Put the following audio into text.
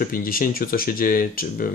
Przy 50 co się dzieje, czy